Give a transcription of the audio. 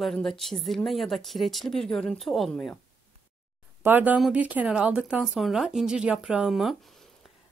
Çizilme ya da kireçli bir görüntü olmuyor. Bardağımı bir kenara aldıktan sonra incir yaprağımı